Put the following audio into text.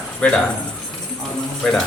ಬೇಡ ಬೇಡ.